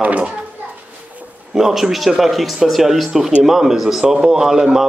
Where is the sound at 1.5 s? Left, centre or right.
Centre.